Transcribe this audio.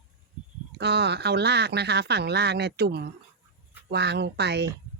ก็เอารากนะคะ ฝั่งรากเนี่ยจุ่ม วางลงไป